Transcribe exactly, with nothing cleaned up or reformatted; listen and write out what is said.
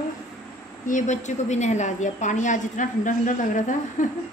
ये बच्चों को भी नहला दिया। पानी आज इतना ठंडा ठंडा लग रहा था।